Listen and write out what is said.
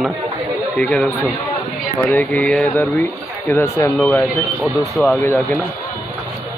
ठीक है दोस्तों। और एक ये इधर भी, इधर से हम लोग आए थे। और दोस्तों आगे जाके ना।